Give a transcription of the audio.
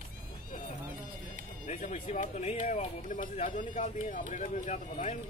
नहीं सब ऐसी बात तो नहीं है, आप अपने मन से जहाज निकाल दिए, ऑपरेटर भी तो बताएं।